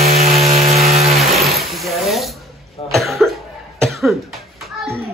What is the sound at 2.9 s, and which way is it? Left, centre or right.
Cough, centre.